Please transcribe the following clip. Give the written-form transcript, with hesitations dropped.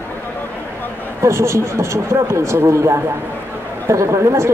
Por su propia inseguridad. Porque el problema es que